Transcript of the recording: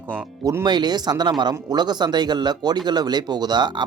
உண்மையிலேயே சந்தன மரம் உலக சந்தைகளில் கோடிகளில் விலை போகுதா?